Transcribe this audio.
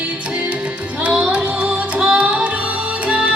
ঝরো ঝরো।